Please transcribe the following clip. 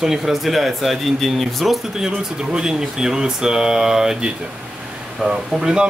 У них разделяется: один день у них взрослые тренируются, другой день у них тренируются дети. По блинам.